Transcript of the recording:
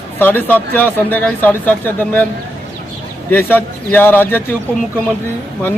7:30च्या संध्याकाळी 7:30च्या दरम्यान देशात या राज्याचे उपमुख्यमंत्री माननीय.